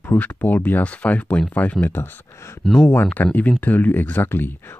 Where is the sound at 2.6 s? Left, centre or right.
Centre.